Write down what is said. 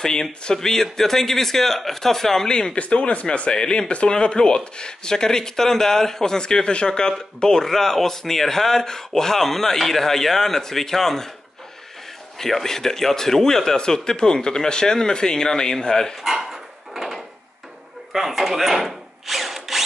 Fint. Så att jag tänker vi ska ta fram limpistolen som jag säger. Limpistolen för plåt. Försöka rikta den där och sen ska vi försöka att borra oss ner här och hamna i det här järnet så vi kan... Jag tror ju att det har suttit punktat om jag känner med fingrarna in här. Chansa på det.